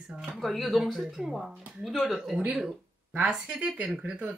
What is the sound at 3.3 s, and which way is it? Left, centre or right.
Speech, centre.